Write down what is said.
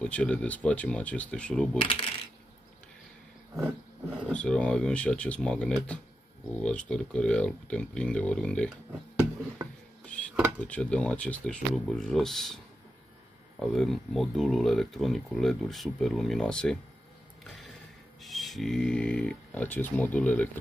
După ce le desfacem aceste șuruburi, observăm, avem și acest magnet cu ajutorul căruia îl putem prinde oriunde. Și după ce dăm aceste șuruburi jos, avem modulul electronic cu LED-uri super luminoase și acest modul electronic.